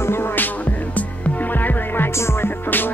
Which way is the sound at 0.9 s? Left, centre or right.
Left.